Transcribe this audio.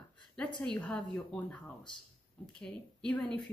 Let's say you have your own house, okay? Even if